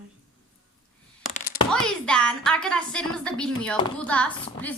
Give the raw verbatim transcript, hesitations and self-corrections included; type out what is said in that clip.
O yüzden arkadaşlarımız da bilmiyor. Bu da sürpriz.